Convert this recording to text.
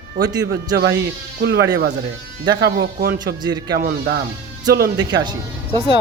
ঐতিহ্যবাহী কুলবাড়িয়া বাজারে। দেখাবো কোন সবজির কেমন দাম, চলুন দেখে আসি। চাচা।